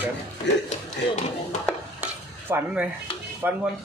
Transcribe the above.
คืนนี้แม่นบ่ ฝันไหม ฝันวัน